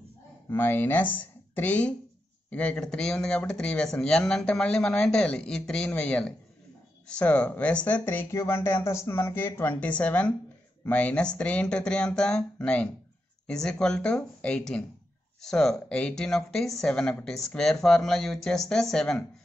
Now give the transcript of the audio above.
Minus 3. ఇక ఇక్కడ 3 ఉంది కాబట్టి 3 వేసాను. ఎన్ అంటే మళ్ళీ మనం ఏంటి వేయాలి? ఈ 3ని వేయాలి. సో వేస్తే 3 క్యూబ్ అంటే ఎంత వస్తుంది మనకి? 27 minus 3 into 3 ఎంత? 9 is equal to 18. So 18 ఒకటి, 7 ఒకటి. Square formula use చేస్తే 7.